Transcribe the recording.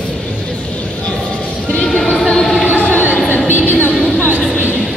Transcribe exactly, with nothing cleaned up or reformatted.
Третьему столу приглашается Пименов, Бухальский.